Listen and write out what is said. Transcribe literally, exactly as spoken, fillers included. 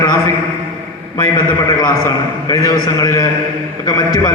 ട്രാഫിക്കുമായി ബന്ധപ്പെട്ട ക്ലാസ്സാണ്. കഴിഞ്ഞ ദിവസങ്ങളിൽ ഒക്കെ മറ്റ് പല.